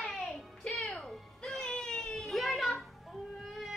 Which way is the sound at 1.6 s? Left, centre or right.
Centre.